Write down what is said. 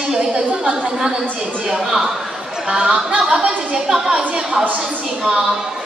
有一个这么疼他的姐姐哈。好，那我要跟姐姐报告一件好事情哦。